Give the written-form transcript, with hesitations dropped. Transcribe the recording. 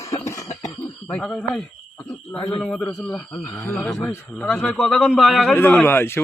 ভাই। আকাশ ভাই, লা ইলাহা ইল্লাল্লাহ মুহাম্মাদুর রাসূলুল্লাহ। আকাশ ভাই, আকাশ ভাই, কথা কোন ভাই, আকাশ ভাই। ভাই।